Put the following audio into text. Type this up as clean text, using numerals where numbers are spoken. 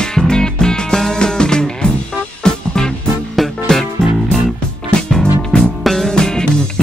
(no speech)